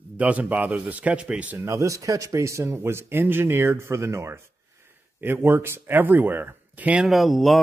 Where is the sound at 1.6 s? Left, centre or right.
Right.